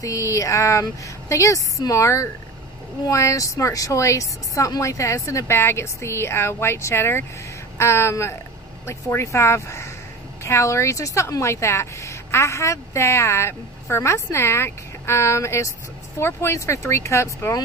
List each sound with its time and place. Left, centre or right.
0.0 s speech: left